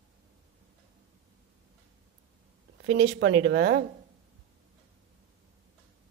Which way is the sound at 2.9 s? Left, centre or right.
Right.